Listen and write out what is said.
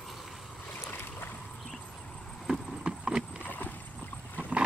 (no speech)